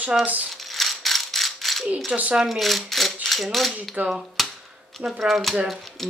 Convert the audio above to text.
Czas i czasami jak ci się nudzi, to naprawdę.